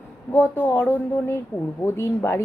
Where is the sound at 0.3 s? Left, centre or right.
Left.